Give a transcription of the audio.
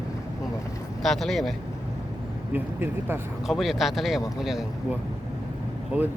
ผมบอกกาทะเลไหม เนี่ยมันเป็นคือปลาขาว เขาไม่เรียกกาทะเลบ่เขาเรียกหยัง บัวเขาเอิ้น